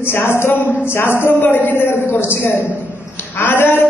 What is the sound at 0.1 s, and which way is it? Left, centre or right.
A man's voice, left.